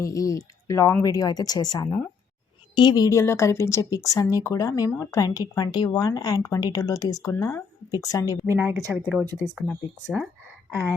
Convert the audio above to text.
ఈ long video అయితే చేశాను. ఈ వీడియోలో కనిపించే పిక్స్ అన్నీ కూడా మేము 2021 అండ్ 22లో తీసుకున్న పిక్స్ అండి. వినాయక చవితి రోజు తీసుకున్న పిక్స్. అండ్.